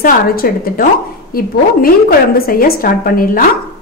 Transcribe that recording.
அரைச்சி எடுத்துட்டோம். இப்போ மீன் குழம்பு செய்ய ஸ்டார்ட் பண்ணிடலாம்.